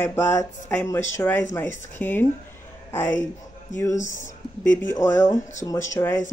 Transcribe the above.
My bath, I moisturize my skin. I use baby oil to moisturize.